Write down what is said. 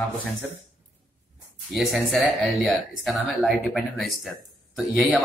आपको सेंसर, ये सेंसर है LDR, इसका नाम है light dependent register. तो यही।